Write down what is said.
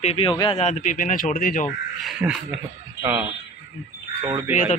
PP हो गया आजाद, PP ने छोड़ दी जॉब। हाँ छोड़ दी। ये तो।